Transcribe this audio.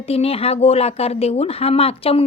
पद्धतीने हा गोल आकार देऊन हा मागच्या.